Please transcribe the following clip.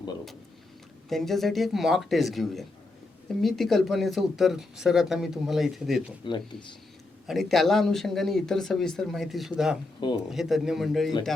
त्यांच्यासाठी एक mock taste घेऊया. तर मी ती कल्पनेचं उत्तर सर आता मी तुम्हाला इथे देतो. आणि त्याला अनुषंगाने इतर सविस्तर माहितीसुद्धा हे तज्ज्ञ मंडळी त्या.